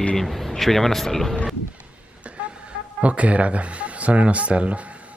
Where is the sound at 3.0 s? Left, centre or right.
Right.